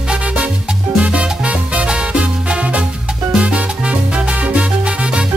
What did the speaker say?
(no speech)